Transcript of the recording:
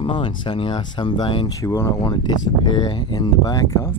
Mine certainly are some vans you will not want to disappear in the back of.